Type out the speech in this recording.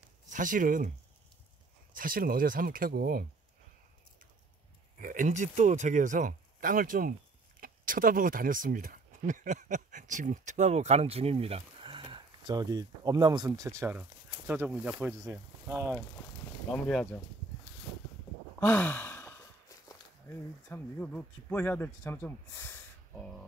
사실은 어제 사무 캐고 왠지 또 저기에서 땅을 좀 쳐다보고 다녔습니다. 지금 쳐다보고 가는 중입니다. 저기 엄나무순 채취하러. 저 좀 이제 보여주세요. 아, 마무리하죠. 아, 참 이거 뭐 기뻐해야 될지 저는 좀.